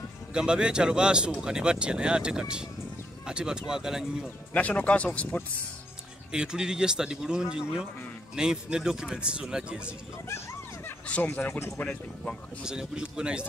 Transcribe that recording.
Gamba beekyalo baasooka ne batya, naye ate kati ate batwagala nnyo. National Council of Sports. Eyo tuli registered bulungi nnyo ne documents zonna gyeziri. So omuzannyo guli recognized mu ggwanga? Omuzannyo guli recognized.